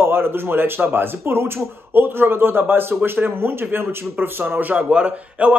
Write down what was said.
Hora dos moleques da base. E por último, outro jogador da base que eu gostaria muito de ver no time profissional já agora é o